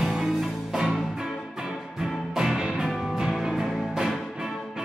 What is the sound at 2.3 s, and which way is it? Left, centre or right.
Music, centre.